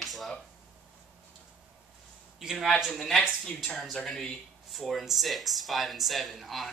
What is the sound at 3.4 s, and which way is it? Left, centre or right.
Speech, centre.